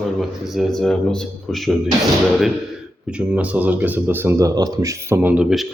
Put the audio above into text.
Hörmətli izləyicilərimiz, xoş gördük sizləri. Bu gün Masazır qəsəbəsində 63,5.